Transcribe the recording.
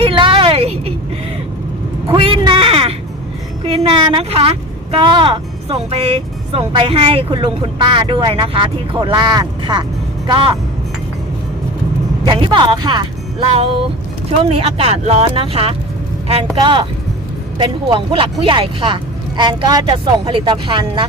เลย ควีนนา ควีนนานะคะ ก็ส่งไปให้คุณลุงคุณป้าด้วยนะคะ ที่โคราชค่ะ ก็ อย่างที่บอกค่ะ เราช่วงนี้อากาศร้อนนะคะ แอนก็ เป็นห่วงผู้หลักผู้ใหญ่ค่ะ แอนก็จะส่งผลิตภัณฑ์นะ